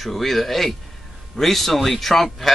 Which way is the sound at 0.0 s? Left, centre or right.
Centre.